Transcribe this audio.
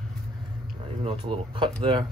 Even though it's a little cut there.